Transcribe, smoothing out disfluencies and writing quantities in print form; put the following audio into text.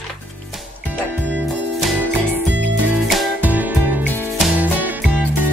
Tak.